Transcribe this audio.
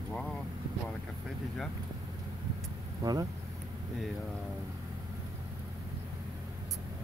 Boire le café déjà. Voilà. Et.